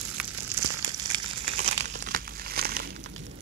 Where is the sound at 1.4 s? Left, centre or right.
Right.